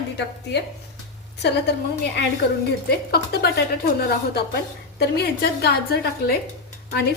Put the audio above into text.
टाकतेय. चला तर मग मी ॲड करून घेते. फक्त बटाटा ठेवणार आहोत आपण. तर मी ह्याच्यात गाजर टाकले आणि.